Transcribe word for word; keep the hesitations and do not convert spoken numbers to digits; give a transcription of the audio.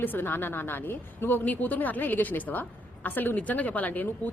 పిలుస్తుంది నాన్న నాన్న అని. నువ్వు నీ కూతురు మీద అట్లనే ఎలిగేషన్ ఇస్తావా? అసలు నిజంగా చెప్పాలంటే నువ్వు.